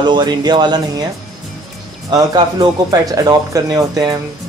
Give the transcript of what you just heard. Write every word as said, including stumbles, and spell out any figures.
Over India वाला नहीं है। काफ़ी लोगों को पेट्स अडॉप्ट करने होते हैं।